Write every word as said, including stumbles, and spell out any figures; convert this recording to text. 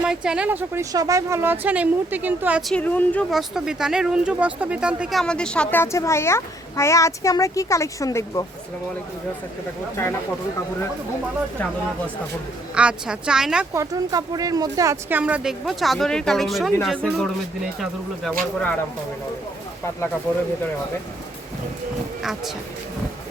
My channel. আশা করি সবাই ভালো আছেন। এই মুহূর্তে কিন্তু আছি রুঞ্জু বস্ত্রবিতানে। রুঞ্জু বস্ত্রবিতান থেকে আমাদের সাথে আছে ভাইয়া। ভাইয়া, আজকে আমরা কি কালেকশন দেখব? আসসালামু আলাইকুম ভিউয়ার্স, আজকে দেখবো চায়না কটন কাপড়ের চাদরের গজ কাপড়। আচ্ছা, চায়না কটন কাপড়ের মধ্যে আজকে আমরা দেখব চাদরের কালেকশন, যেগুলো গরমের দিনে এই চাদরগুলো ব্যবহার করে আরাম পাবেন অনেক, পাতলা কাপড়ের ভেতরে হবে। আচ্ছা।